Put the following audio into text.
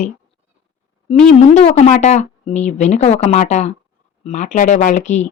మీ ముందు ఒక మాట, మీ వెనుక ఒక మాట మాట్లాడే వాళ్ళకి.